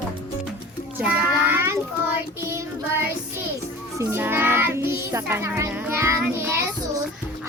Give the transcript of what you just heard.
John 14 verse 6. Sinabi sa kanya ni Jesus,